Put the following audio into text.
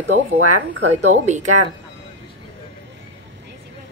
Tố vụ án, khởi tố bị can.